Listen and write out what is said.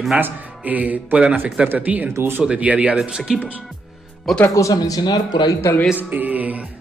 Más puedan afectarte a ti en tu uso de día a día de tus equipos. Otra cosa a mencionar, por ahí tal vez.